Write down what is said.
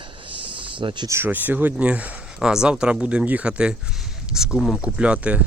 Значить що, сьогодні. А, завтра будемо їхати з кумом купляти.